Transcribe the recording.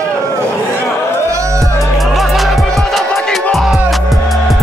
Mach mal motherfucking Wolf!